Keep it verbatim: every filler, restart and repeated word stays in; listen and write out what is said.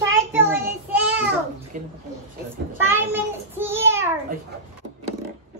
Turtle is here. Kailan pa po? Spider-Man is here. Ay.